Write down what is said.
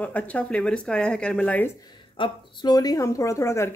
अच्छा फ्लेवर इसका आया है कैरमलाइज। अब स्लोली हम थोड़ा थोड़ा करके।